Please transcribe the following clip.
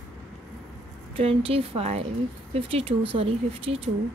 25, 52, sorry, 52.